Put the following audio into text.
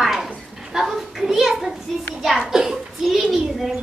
Папа в креслах все сидят, телевизор.